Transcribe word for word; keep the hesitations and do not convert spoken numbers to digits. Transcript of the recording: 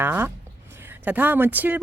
자, 다음은 칠 번.